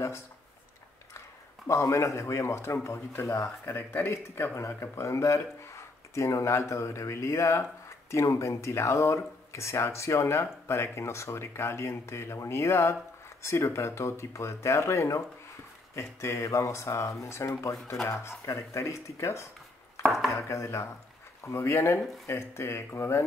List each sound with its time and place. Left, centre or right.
1.7 s speech: left
20.0 s chopping: centre
20.2 s speech: left